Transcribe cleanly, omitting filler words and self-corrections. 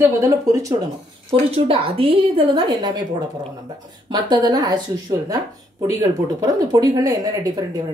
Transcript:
இதை முதல்ல பொரிச்சு விடணும். பொரிச்சு விட்டு அதே இதில் தான் எல்லாமே போட போகிறோம் நம்ம. மற்றதெல்லாம் ஆஸ் யூஷுவல் தான் பொடிகள் போட்டு போகிறோம். இந்த பொடிகளில் என்னென்ன டிஃப்ரெண்ட் டிஃப்ரெண்ட்.